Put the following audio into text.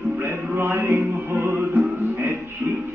Red Riding Hood, said she.